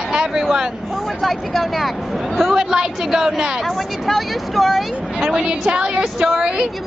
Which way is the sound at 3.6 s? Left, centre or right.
Centre.